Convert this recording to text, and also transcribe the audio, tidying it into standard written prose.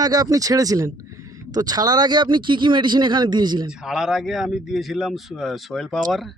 আগে আপনি ছেড়েছিলেন, তো ছাড়ার আগে আপনি কি কি মেডিসিন এখানে দিয়েছিলেন? ছাড়ার আগে আমি দিয়েছিলাম সয়েল পাওয়ার।